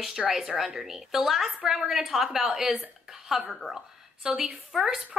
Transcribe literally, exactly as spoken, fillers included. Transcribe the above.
Moisturizer underneath. The last brand we're gonna talk about is CoverGirl. So the first